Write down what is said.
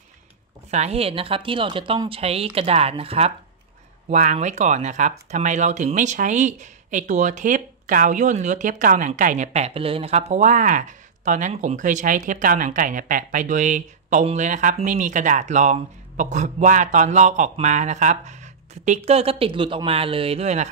สาเหตุนะครับที่เราจะต้องใช้กระดาษนะครับ วางไว้ก่อนนะครับทำไมเราถึงไม่ใช้ไอตัวเทปกาวย่นหรือเทปกาวหนังไก่เนี่ยแปะไปเลยนะครับ เพราะว่าตอนนั้นผมเคยใช้เทปกาวหนังไก่เนี่ยแปะไปโดยตรงเลยนะครับ ไม่มีกระดาษรอง ปรากฏว่าตอนลอกออกมานะครับ สติกเกอร์ก็ติดหลุดออกมาเลยด้วยนะ